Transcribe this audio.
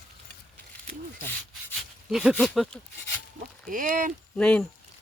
อยู่ไส บ่เห็น นี่